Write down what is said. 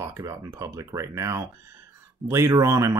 Talk about in public right now. Later on, I might.